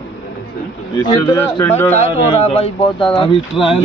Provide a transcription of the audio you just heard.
इससे भी स्टैंडर्ड आ रहे हैं भाई बहुत ज्यादा। अभी ट्रायल।